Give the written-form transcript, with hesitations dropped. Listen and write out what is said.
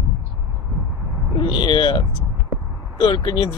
Нет, только не.